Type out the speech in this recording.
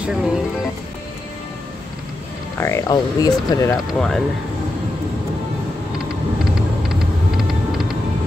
Me. All right, I'll at least put it up one.